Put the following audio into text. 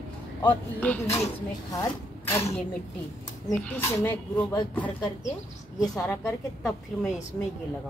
और ये जो है इसमें खाद और ये मिट्टी से मैं ग्रो बैग भर करके ये सारा करके तब फिर मैं इसमें ये लगा।